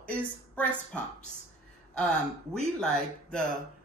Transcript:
Is breast pumps. We like the